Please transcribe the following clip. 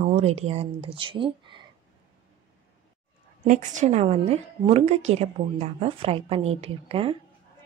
ரெடியாக இருந்துச்சு. நெக்ஸ்ட்டு நான் வந்து முருங்கைக்கீரை போண்டாவை ஃப்ரை பண்ணிகிட்டு இருக்கேன்.